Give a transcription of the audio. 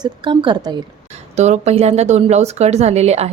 काम करता येईल. तर पहिल्यांदा दोन ब्लाऊज कट झालेले आहेत.